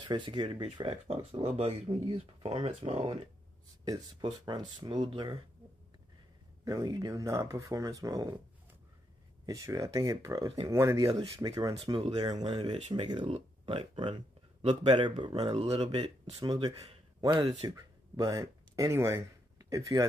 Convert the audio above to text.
For Security Breach for Xbox, the little bug is when you use performance mode, it's supposed to run smoother than when you do non-performance mode. It should, I think one of the others should make it run smoother, and one of it should make it look better, but run a little bit smoother. One of the two. But anyway, if you guys